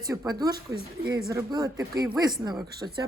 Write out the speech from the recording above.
Цю подушку і зробила такий висновок, що ця